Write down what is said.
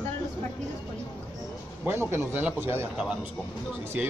A los partidos políticos. Bueno, que nos den la posibilidad de acabar los cómputos. Y si ellos